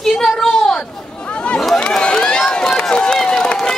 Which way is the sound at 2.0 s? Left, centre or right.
Left.